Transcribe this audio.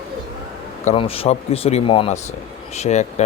কারণ সব কিছুরই মন আছে। সে একটা।